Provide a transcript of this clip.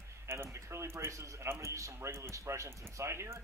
and then the curly braces, and I'm going to use some regular expressions inside here.